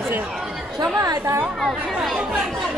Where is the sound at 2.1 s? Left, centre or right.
Centre.